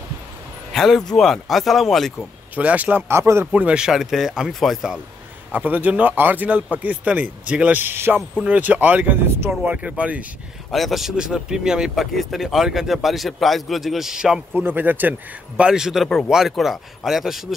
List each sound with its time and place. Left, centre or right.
0.7 s speech: centre
2.5 s speech: right
3.1 s speech: right
3.5 s speech: centre
3.9 s speech: centre
5.5 s speech: right
7.7 s a man's voice: right
8.5 s speech: right
10.7 s speech: centre
11.9 s speech: centre
14.5 s a man's voice: right
15.5 s speech: centre